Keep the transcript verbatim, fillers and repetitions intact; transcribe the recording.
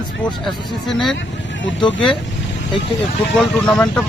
Sports অ্যাসোসিয়েশনের উদ্যোগে এই ফুটবল টুর্নামেন্টটা।